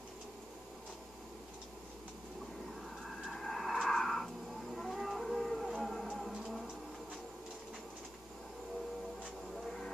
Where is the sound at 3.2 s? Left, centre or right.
Centre.